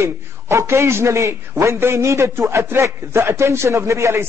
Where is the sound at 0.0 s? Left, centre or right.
Right.